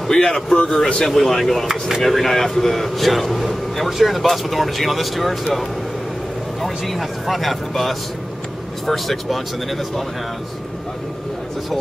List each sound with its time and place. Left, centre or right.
0.1 s a man's voice: centre